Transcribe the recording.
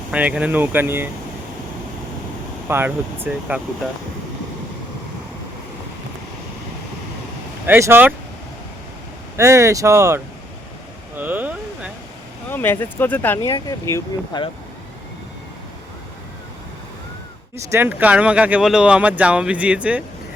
আর এখানে নৌকা নিয়ে পার হচ্ছে কাকুটা। এই সর, এই সর। ও মেসেজ করছে তানিয়াকে, ভিউ ভিউ খারাপ। ইনস্ট্যান্ট কার্মা কাকে বলে, ও আমার জামা ভিজিয়েছে।